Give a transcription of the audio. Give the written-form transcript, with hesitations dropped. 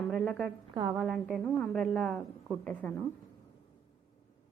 Umbrella cut కావాలంటేను umbrella కుట్టేశాను.